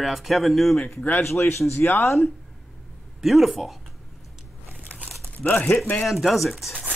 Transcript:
Kevin Newman. Congratulations, Jan. Beautiful. The Hitman does it.